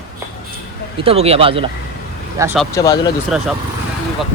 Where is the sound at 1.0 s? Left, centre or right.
Centre.